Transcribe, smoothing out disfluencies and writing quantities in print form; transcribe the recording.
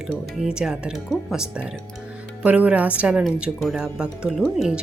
ఈ జాతరకు వస్తారు. పొరుగు రాష్ట్రాల నుంచి కూడా భక్తులు ఈ